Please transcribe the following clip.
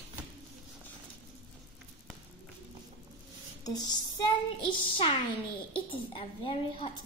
The sun is shining. It is a very hot.